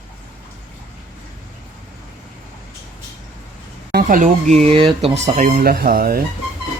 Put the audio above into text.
Mga kalugit, kamusta kayong lahat?